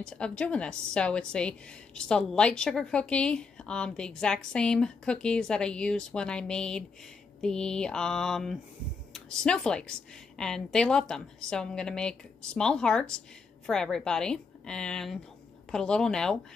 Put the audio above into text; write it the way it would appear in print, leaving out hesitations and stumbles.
Of doing this. So it's just a light sugar cookie, the exact same cookies that I used when I made the snowflakes, and they love them. So I'm going to make small hearts for everybody and put a little note.